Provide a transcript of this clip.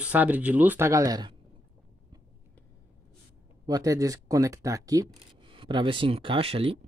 Sabre de luz, tá, galera? Vou até desconectar aqui pra ver se encaixa ali.